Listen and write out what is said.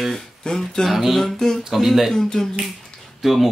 You know what I mean? It's gonna be lit. Do a movie.